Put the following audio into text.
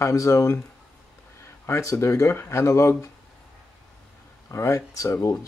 Time zone. Alright, so there we go, analog. Alright, so we'll